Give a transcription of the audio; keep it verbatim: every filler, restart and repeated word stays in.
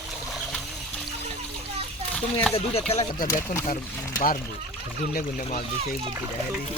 তুমি একটা দুইটা তেলা বেতন তার বাড়বো, গুন্ডে গুন্ডে মাছ দিছে, এই বুদ্ধিটা।